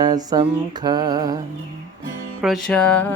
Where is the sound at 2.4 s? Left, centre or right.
Centre.